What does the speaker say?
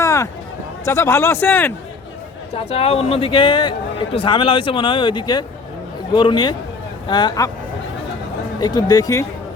চাচা ভালো আছেন? চাচা অন্যদিকে একটু ঝামেলা হয়েছে মনে হয় ওইদিকে গরু নিয়ে। একটু দেখি।